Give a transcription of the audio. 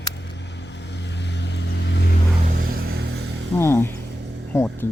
โหดจ